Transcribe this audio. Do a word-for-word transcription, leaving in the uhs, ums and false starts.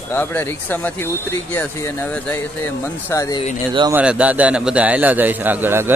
તો આપણે રિક્ષામાંથી ઉતરી ગયા છીએ અને હવે જઈએ છીએ મનસા દેવીને. જો અમારા દાદા ને બધા હાલ્યા જાય છે આગળ આગળ.